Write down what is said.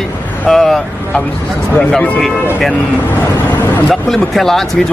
I will say something Garo, okay? Then, indakpile mitela, an·chingni.